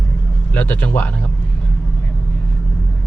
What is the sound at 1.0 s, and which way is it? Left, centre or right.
Speech, left.